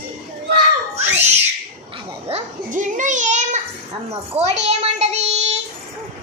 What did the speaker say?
అలాగే జున్ను అమ్మ కోడి ఏమంటది?